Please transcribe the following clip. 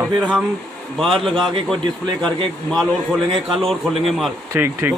फिर हम बाहर लगा के कोई डिस्प्ले करके माल और खोलेंगे, कल और खोलेंगे माल। ठीक ठीक।